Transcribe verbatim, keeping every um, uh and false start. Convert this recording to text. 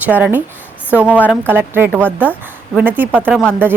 సోమవారం కలెక్టరేట్ వద్ద వినతి పత్రం అందజేశారు.